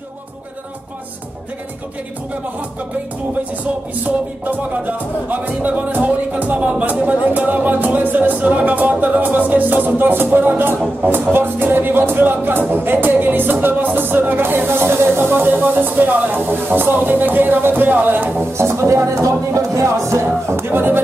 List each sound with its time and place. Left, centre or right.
3.6 s music: right
18.6 s speech: right